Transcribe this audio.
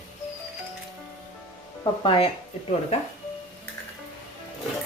പപ്പായ ഇട്ട് കൊടുക്കാം.